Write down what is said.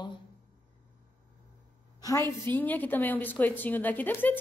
Raivinha, que também é um biscoitinho daqui. Deve ser de